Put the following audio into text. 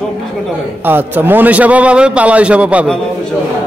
আচ্ছা, মন হিসাবে পাবে, পালা হিসাবে পাবে।